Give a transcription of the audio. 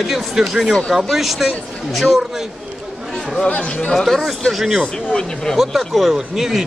Один стерженек обычный, черный, а второй стерженек вот такой вот, невидимый.